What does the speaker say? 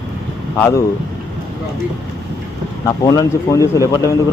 కాదు, నా ఫోన్లో నుంచి ఫోన్ చేస్తే లేపట్లేదు ఎందుకు?